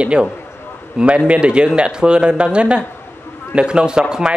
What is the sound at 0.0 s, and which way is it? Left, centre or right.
A man's voice, right.